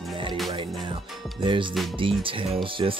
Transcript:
Natty right now. There's the details, just